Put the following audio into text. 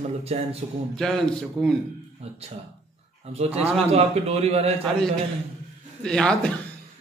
मतलब चैन सुकून। चैन सुकून। अच्छा, हम सोचे इसमें तो आपके डोरी वाला है, चैन तो है नहीं। यहाँ तो।